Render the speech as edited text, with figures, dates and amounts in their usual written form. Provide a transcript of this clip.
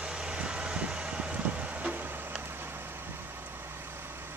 (no speech)